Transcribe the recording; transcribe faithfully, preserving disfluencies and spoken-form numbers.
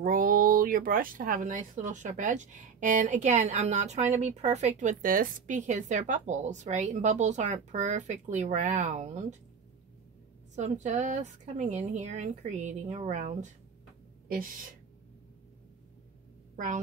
Roll your brush to have a nice little sharp edge. And again, I'm not trying to be perfect with this because they're bubbles, right? And bubbles aren't perfectly round. So I'm just coming in here and creating a round-ish, round.